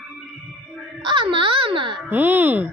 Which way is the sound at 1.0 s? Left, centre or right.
Right.